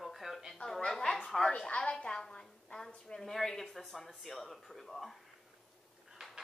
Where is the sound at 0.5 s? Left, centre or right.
Centre.